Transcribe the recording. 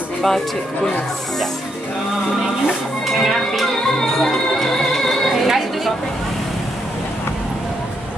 Batik Bunis.